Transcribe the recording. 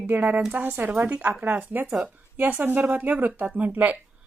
देणाऱ्यांचा हा सर्वाधिक आकडा असल्याचं या संदर्भातल्या वृत्तात म्हटलंय.